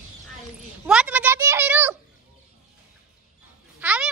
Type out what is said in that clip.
बहुत मजा आती है वीरू। हाँ।